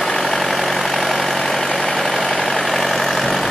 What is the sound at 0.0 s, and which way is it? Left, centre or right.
Vehicle, centre.